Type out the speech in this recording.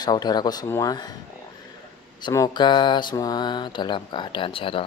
Saudaraku semua? Semoga semua dalam keadaan sehat.